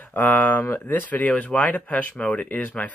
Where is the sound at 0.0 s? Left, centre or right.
Left.